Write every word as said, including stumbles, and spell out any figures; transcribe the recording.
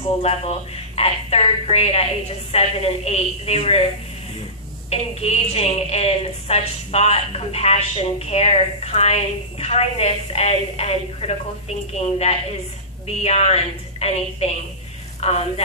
School level, at third grade, at ages seven and eight, they were engaging in such thought, compassion, care, kind, kindness, and, and critical thinking that is beyond anything um, that.